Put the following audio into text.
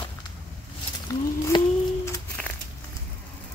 นี่